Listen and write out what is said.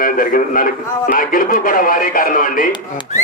జరిగింది. నా గెలుపు కూడా వారే కారణం అండి.